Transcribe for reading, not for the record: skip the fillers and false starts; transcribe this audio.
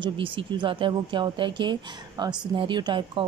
जो BCQs आता है वो क्या होता है कि सिनेरियो टाइप का।